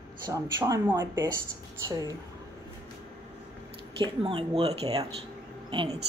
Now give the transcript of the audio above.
So I'm trying my best to get my work out, and it's